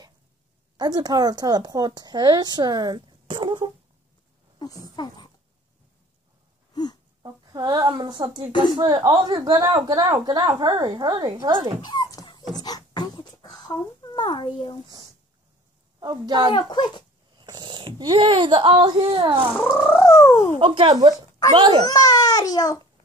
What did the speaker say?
I have the power of teleportation. I said that. Okay, I'm gonna set these guys free. All of you, get out, get out, get out. Hurry, hurry, hurry. I have to call Mario. Oh, God. Mario, quick. Yay, they're all here. Oh, God, what? Mario. Mario.